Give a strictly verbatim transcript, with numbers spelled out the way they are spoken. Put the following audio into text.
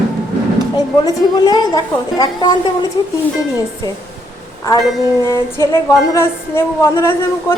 এই বলেছি বলে দেখো একটা আনতে বলেছি, তিনটে নিয়ে এসছে। আর ছেলে গন্ধরাজ লেবু গন্ধরাজ লেবু।